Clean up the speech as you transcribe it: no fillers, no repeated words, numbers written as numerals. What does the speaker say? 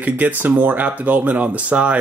Could get some more app development on the side.